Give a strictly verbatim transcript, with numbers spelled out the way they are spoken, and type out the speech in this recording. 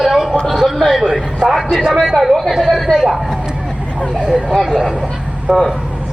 ಅವ್ರು ಕೊಟ್ಟದ್ದು ಗಂಡು ನಾಯಿ ಮರಿ. ಸಾಕ್ಷಿ ಸಮೇತ ಲೋಕೇಶ ಕರೀತೆ ಈಗ. ಮಾಡ್ಲ. ಹಾ.